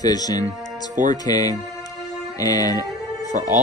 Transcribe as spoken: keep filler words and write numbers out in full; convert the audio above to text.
Vision. It's four K, and for all.